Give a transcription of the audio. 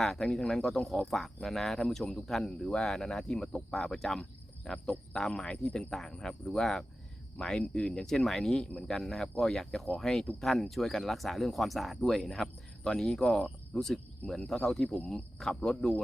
ทั้งนี้ทั้งนั้นก็ต้องขอฝากนะท่านผู้ชมทุกท่านหรือว่านาที่มาตกปลาประจำนะครับตกตามหมายที่ต่างๆนะครับ หรือว่า หมายอื่นๆ อย่างเช่นหมายนี้เหมือนกันนะครับ ก็อยากจะขอให้ทุกท่านช่วยกันรักษาเรื่องความสะอาดด้วยนะครับ ตอนนี้ก็รู้สึกเหมือนเท่าๆที่ผมขับรถดู